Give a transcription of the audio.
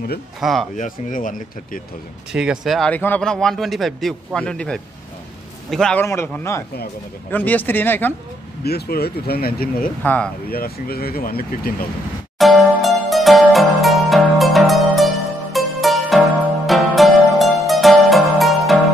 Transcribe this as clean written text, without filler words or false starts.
Model. ইয়াৰ asking 1,38,000। ঠিক আছে। আৰু এইখন আপোনাৰ 125 দিয়ক, 125। এইখন আগৰ মডেলখন নহয়? এইখন আগৰ মডেল। এইখন BS3 না এইখন? BS4 হয়, 2019 মডেল। আৰু ইয়াৰ আস্কিং প্ৰাইচ হৈছে 1,15,000।